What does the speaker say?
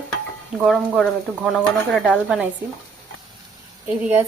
গরম গরম একটু ঘন ঘন করে ডাল বানাইছি। এইদিকে।